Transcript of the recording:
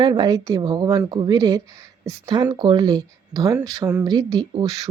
বাড়িতে ভগবান কুবেরের স্থান করলে ধন সমৃদ্ধি ও।